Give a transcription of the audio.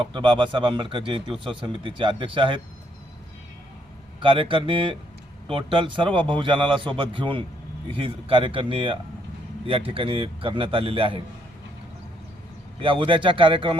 Doctor Babasaheb Ambedkar जयंती उत्सव समितीचे अध्यक्ष आहेत. कार्यकारिणी टोटल सर्व बहुजनाला सोबत घेऊन ही कार्यकारिणी या ठिकाणी करण्यात आलेली आहे. या उद्याच्या कार्यक्रमात.